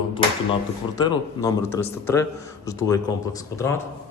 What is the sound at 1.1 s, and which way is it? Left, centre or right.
Speech, centre.